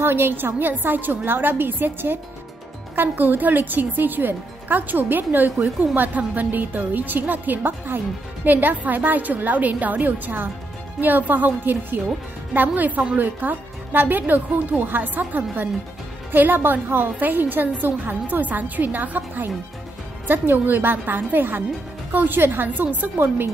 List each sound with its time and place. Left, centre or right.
0.0 s a woman's voice: right